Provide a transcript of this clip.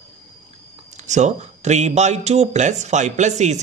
So 3 by 2 plus 5 plus c is